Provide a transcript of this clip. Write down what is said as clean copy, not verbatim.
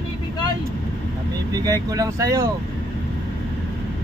Ibigay. Nabibigay ko lang sa'yo.